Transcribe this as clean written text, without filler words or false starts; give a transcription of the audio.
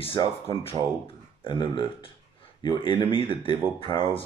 Self-controlled and alert. Your enemy, the devil, prowls